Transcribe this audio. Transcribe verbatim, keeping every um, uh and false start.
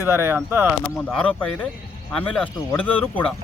ಇದ್ದಾರೆ ಅಂತ ನಮ್ಮೊಂದು ಆರೋಪ ಇದೆ. ಆಮೇಲೆ ಅಷ್ಟು ಹೊಡೆದ್ರು ಕೂಡ.